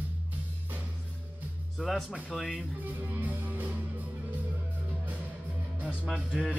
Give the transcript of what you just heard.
So that's my clean. That's my dirty.